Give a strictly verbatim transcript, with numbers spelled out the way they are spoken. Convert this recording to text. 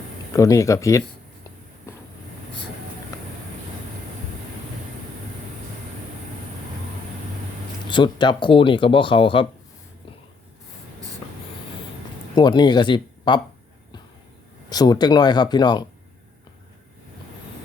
ตัวนี้ก็ผิด สุดจับคู่นี่ก็บ่เข้าครับ งวดนี้ก็สิปรับ สูตรจักหน่อยครับพี่น้อง